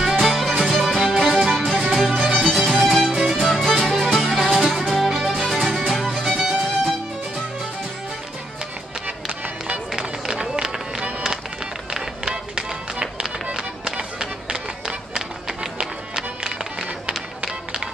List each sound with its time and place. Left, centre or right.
0.2 s music: centre
3.1 s music: centre
3.4 s music: centre
10.3 s run: centre
11.1 s music: right